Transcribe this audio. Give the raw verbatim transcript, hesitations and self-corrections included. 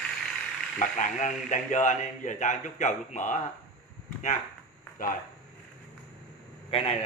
Mặt đạn đang, đang dơ anh em, giờ cho chút dầu chút mỡ nha. Rồi cây này.